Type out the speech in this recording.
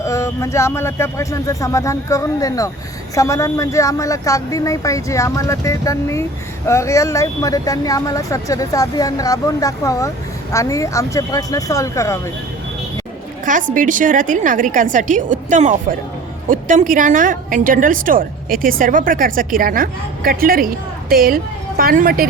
म्हणजे आम्हाला त्या प्रश्नांचं समाधान करून देणं. समाधान म्हणजे आम्हाला कागदी नाही पाहिजे, आम्हाला ते त्यांनी रिअल लाईफमध्ये त्यांनी आम्हाला स्वच्छतेचं अभियान राबवून दाखवावं आणि आमचे प्रश्न सॉल्व करावे. खास बीड शहरातील नागरिकांसाठी उत्तम ऑफर. उत्तम किराणा and general store येथे सर्व प्रकारचा किराणा, कटलरी, तेल, पान मटेरियल.